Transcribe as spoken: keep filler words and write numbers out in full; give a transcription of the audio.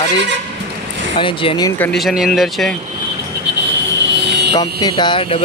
સારી અને જેન્યુઇન કન્ડિશનની અંદર છે. Company tyre double.